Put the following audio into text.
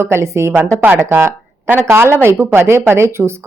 కలిసి వంతపాడక తన కాళ్ల వైపు పదే పదే చూసుకో.